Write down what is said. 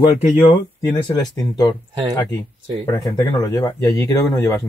Igual que yo, tienes el extintor aquí. Sí. Pero hay gente que no lo lleva. Y allí creo que no llevas.